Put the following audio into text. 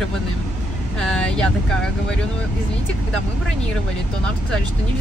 Я такая говорю: ну, извините, когда мы бронировали, то нам сказали, что нельзя.